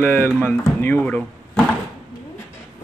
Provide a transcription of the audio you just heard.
El maniobro.